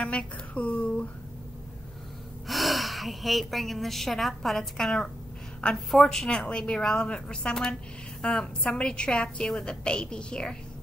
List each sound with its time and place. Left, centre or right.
0.0 s a woman's voice: centre
2.4 s a woman's voice: centre